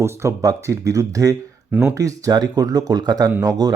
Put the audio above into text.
কৌস্তভ বাগচির বিরুদ্ধে নোটিশ জারি করল কলকাতার নগর।